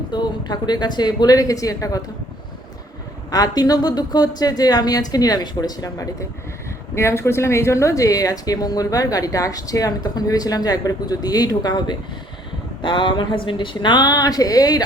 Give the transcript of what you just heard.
তো ঠাকুরের কাছে বলে রেখেছি একটা কথা। আর 3 নম্বর দুঃখ হচ্ছে যে আমি আজকে নিরামিষ করেছিলাম বাড়িতে। নিরামিষ করেছিলাম এই জন্য যে আজকে মঙ্গলবার গাড়িটা আসছে, আমি তখন ভেবেছিলাম যে একবারে পুজো দিয়েই ঢোকা হবে। তা আমার হাজব্যান্ড এসে না সেই।